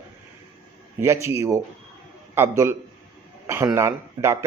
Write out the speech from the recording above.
HEO Abdul Hannan, doctor.